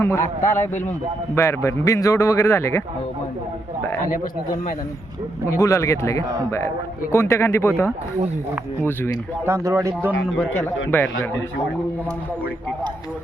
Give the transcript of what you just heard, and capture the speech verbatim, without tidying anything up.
समोर? आता आलाय बैल मुंबई. बर बर बिनजोड वगैरे झाले का? हो, मुंबई आल्यापासून दोन मैदान. मग गुलाल घेतलं का? बर, कोणत्या खांदी पोहतो? उजवीन. तांदूळवाडीत दोन नंबर केला. बर बर.